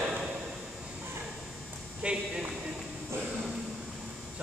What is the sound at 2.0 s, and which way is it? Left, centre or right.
Speech, right.